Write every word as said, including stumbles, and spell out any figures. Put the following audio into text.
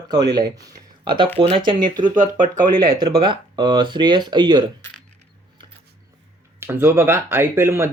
पटकावलेला आहे. आता कोणाच्या नेतृत्वात पटकावलेला आहे? तर बघा, श्रेयस अय्यर, जो बघा I P एलमध्ये.